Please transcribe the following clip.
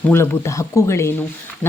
ಮೂಲಭೂತ ಹಕ್ಕುಗಳೇನು?